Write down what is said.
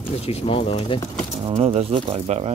They're too small though, ain't they? I don't know. Those look like about right.